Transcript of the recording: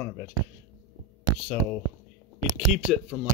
Of it. So it keeps it from